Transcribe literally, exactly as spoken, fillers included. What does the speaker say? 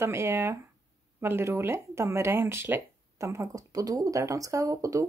De er veldig rolig, de er renslige, de har gått på do der de skal gå på do.